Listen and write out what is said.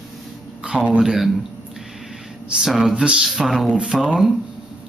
Call it in. So this fun old phone.